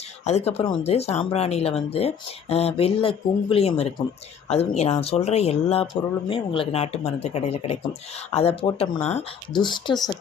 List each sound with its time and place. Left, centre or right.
0.3 s speech: left